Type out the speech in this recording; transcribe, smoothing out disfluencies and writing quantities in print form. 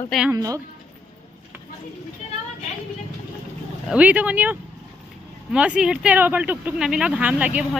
चलते हैं हम लोग। वही तो कोनी हो मौसी हिटते रहो बल टुक टुक ना मिला, घाम लगे बहुत।